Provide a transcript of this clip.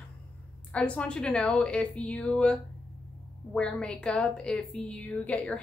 I just want you to know, if you wear makeup, if you get your